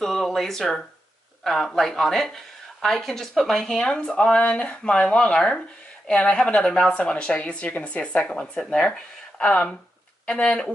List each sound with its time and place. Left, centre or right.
0.0 s a woman's voice: centre